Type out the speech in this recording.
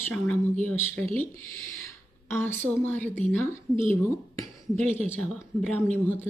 ಶ್ರಾವಣ ಮುಗಿಯುವಷ್ಟರಲ್ಲಿ ಆ ಸೋಮವಾರ ದಿನ ನೀವು ಬೆಳಗ್ಗೆ ಜಾವ ಬ್ರಾಹ್ಮಣಿ ಮುಹೂರ್ತ.